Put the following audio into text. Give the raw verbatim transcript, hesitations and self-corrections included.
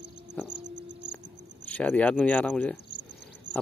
शायद याद नहीं आ रहा मुझे।